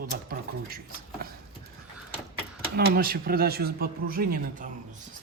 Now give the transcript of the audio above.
Так прокручується. Ну, воно ще придачу подпружинене там.